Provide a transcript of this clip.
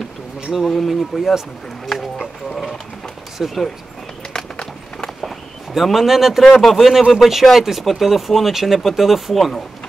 Можливо, ви мені поясните, бо ситуація. Да мене не треба, ви не вибачайтесь по телефону чи не по телефону.